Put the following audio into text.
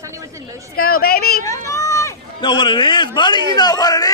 Let's go, baby. Know what it is, buddy? You know what it